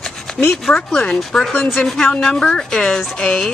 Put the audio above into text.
Meet Brooklyn. Brooklyn's impound number is A.